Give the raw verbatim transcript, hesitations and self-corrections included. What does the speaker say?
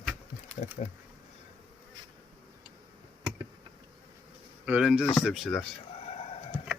Öğreneceğiz işte bir şeyler.